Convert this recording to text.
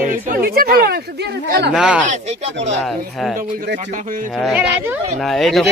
নিচে ফেলো না, দিয়ে না না, হ্যাঁ হ্যাঁ, না, এই।